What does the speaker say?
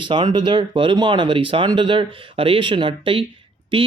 சான்றிதழ், வருமான வரி சான்றிதழ், ரேஷன் அட்டை,